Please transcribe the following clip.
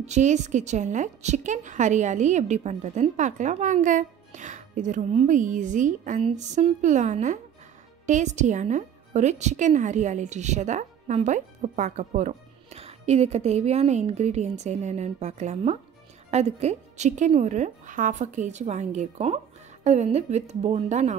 ஜேஸ் கிச்சனில் சிக்கன் ஹரியாலி எப்படி பண்ணுறதுன்னு பார்க்கலாம் வாங்க. இது ரொம்ப ஈஸி அண்ட் சிம்பிளான டேஸ்டியான ஒரு சிக்கன் ஹரியாலி டிஷ்ஷை தான் நம்ம இப்போ பார்க்க போகிறோம். இதுக்கு தேவையான இன்க்ரீடியன்ட்ஸ் என்னென்னு பார்க்கலாமா? அதுக்கு சிக்கன் ஒரு half a KG வாங்கியிருக்கோம். அது வந்து வித் போன் தான் நான்.